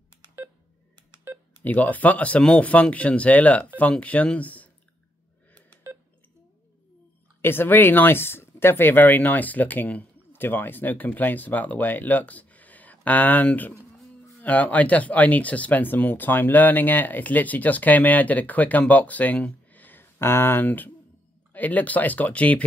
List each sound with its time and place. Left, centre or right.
1.6 s speech: left
7.4 s speech: left